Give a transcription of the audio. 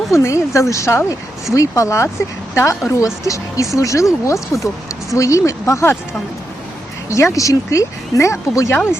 Вони залишали свої палаци та розкіш і служили Господу своїми багатствами? Як жінки не побоялися